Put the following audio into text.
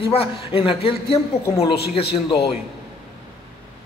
En aquel tiempo como lo sigue siendo hoy.